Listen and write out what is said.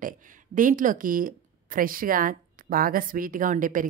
దీంట్లోకి ఫ్రెష్గా బాగా స్వీట్గా ఉండే పెరుగు.